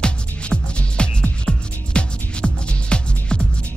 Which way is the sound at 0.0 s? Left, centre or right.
Left.